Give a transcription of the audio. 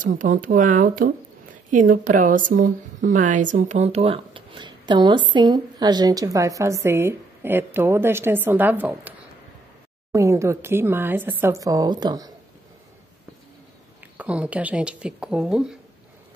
Um ponto alto e no próximo mais um ponto alto. Então, assim, a gente vai fazer toda a extensão da volta. Indo aqui mais essa volta, ó, como que a gente ficou.